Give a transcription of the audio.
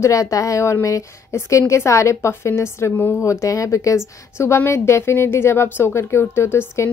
रहता है और मेरे स्किन के सारे पफिनेस रिमूव होते हैं, because सुबह में डेफिनेटली जब आप सो करके उठते हो तो स्किन